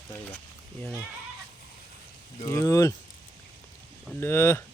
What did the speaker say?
Yan o. Yun. Ala.